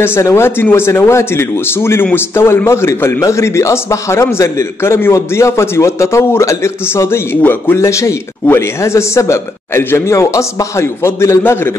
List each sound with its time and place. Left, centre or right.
0.0 s a man's voice: left